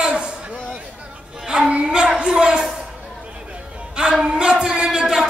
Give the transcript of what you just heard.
And not US, and nothing in the document.